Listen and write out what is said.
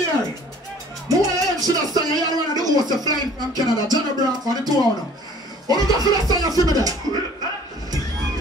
Here. More should have song, you are one of the hosts flying from Canada, John Brown for the two of them. What do you go for that song for me there?